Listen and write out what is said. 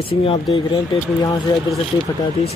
आप देख रहे हैं टेप यहाँ से इधर से टेप हटा दी।